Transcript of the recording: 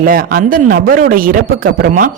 அந்த நபரோட இறப்புக்கு அப்புறமா.